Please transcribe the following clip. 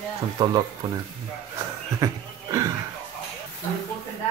Chun tolok punen.